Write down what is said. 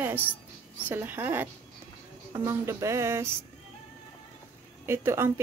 Best sa lahat. Among the best. Ito ang